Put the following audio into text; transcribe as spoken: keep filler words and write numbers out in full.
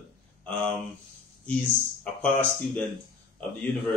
Um, he's a past student of the University.